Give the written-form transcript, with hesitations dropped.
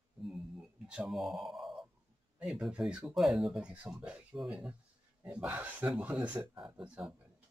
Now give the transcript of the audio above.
Diciamo, io preferisco quello perché sono vecchio, va bene? E basta, buona serata, ciao.